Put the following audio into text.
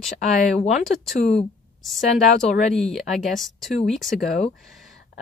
I wanted to send out already, I guess, 2 weeks ago.